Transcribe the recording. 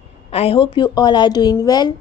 I hope you all are doing well.